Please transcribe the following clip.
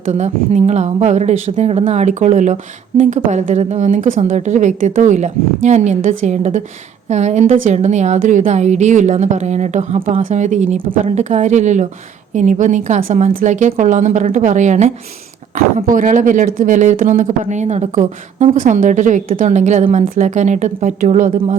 നിങ്ങളാവുമ്പോൾ അവരുടെ ഇഷ്ടത്തിന് കിടന്ന് ആടിക്കോളുമല്ലോ. നിങ്ങൾക്ക് പലതരം, നിങ്ങൾക്ക് സ്വന്തമായിട്ടൊരു വ്യക്തിത്വവും ഇല്ല. ഞാൻ ഇനി എന്താ ചെയ്യേണ്ടതെന്ന് യാതൊരുവിധ ഐഡിയയും ഇല്ലയെന്ന് പറയണം കേട്ടോ. അപ്പോൾ ആ സമയത്ത് ഇനിയിപ്പോൾ പറഞ്ഞിട്ട് കാര്യമില്ലല്ലോ, ഇനിയിപ്പോൾ നീ മനസ്സിലാക്കിയാൽ കൊള്ളാമെന്ന് പറഞ്ഞിട്ട് പറയാണ്. അപ്പോൾ ഒരാളെ വിലയിരുത്തണമെന്നൊക്കെ പറഞ്ഞു കഴിഞ്ഞാൽ നടക്കുമോ? നമുക്ക് സ്വന്തമായിട്ടൊരു വ്യക്തിത്വം ഉണ്ടെങ്കിൽ അത് മനസ്സിലാക്കാനായിട്ട് പറ്റുള്ളൂ. അത്.